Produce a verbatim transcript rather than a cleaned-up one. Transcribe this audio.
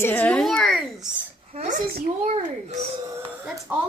This is yours. Huh? This is yours. That's all.